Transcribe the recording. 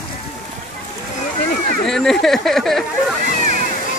Ini.